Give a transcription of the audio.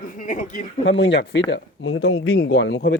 ถ้ามึงอยากฟิตอ่ะมึงต้องวิ่งก่อนมึงค่อยไป